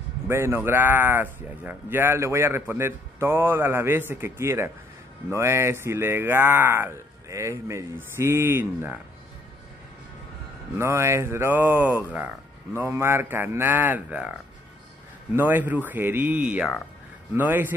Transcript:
Bueno, gracias. Ya le voy a responder todas las veces que quiera. No es ilegal, es medicina. No es droga, no marca nada. No es brujería, no es